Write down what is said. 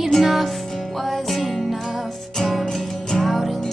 Enough was enough, brought me out.